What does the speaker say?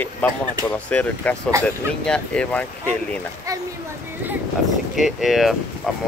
Vamos a conocer el caso de niña Evangelina. Así que vamos.